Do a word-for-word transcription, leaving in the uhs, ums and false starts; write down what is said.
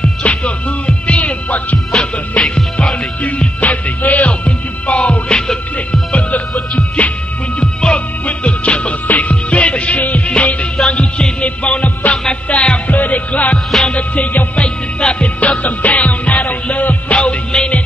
To the hood, then watch you on the news. Confused as hell when you fall in the click, but that's what you get when you fuck with the triple six, bitch. Snitch, on you chitlins wanna front my style. Bloody Glock, yonder to your face and stop it, duck 'em down. I don't love hoes, meaning.